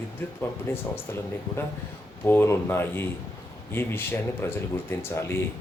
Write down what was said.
విద్యుత్ పంపిణీ సంస్థలన్నీ కూడా పోనున్నాయి. ఈ విషయాన్ని ప్రజలు గుర్తించాలి.